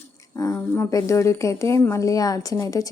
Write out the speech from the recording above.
మా పెద్దోడికి అయితే మళ్ళీ అర్చన అయితే.